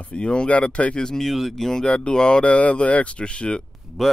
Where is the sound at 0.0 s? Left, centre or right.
Left.